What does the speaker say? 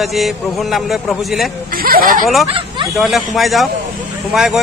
আজি প্ৰভুৰ নাম লৈ প্ৰভুজীলে। ব'লক ভিতৰলৈ সোমাই যাওঁ, সোমাই গৈ।